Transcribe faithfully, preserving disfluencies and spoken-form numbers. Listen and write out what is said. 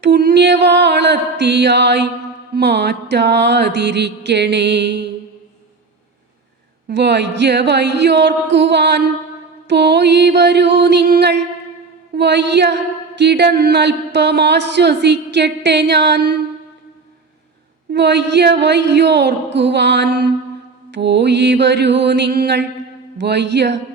പുണ്യവാളത്തിയായി മാറ്റാതിരിക്കണേ. വയ്യ വയ്യോർക്കുവാൻ പോയി വരൂ നിങ്ങൾ, വയ്യ കിടന്നൽപ്പമാശ്വസിക്കട്ടെ ഞാൻ. വയ്യ വയ്യോർക്കുവാൻ പോയി വരൂ നിങ്ങൾ, വയ്യ.